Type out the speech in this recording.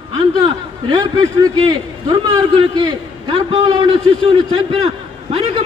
అంత రేపిస్టులకి, దుర్మార్గులకి, గర్భంలో ఉన్న శిశువుని చంపిన పనికి.